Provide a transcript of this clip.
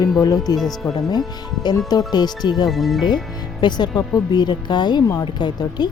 బౌల్లో తీసేసుకోవడమే. ఎంతో టేస్టీగా ఉండే పెసరపప్పు బీరకాయ మామిడికాయతోటి.